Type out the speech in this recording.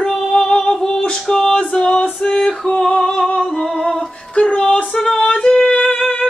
Травушка засыхала, красна.